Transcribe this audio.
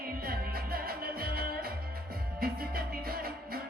लाली लाल लाल दिसते ती भारी.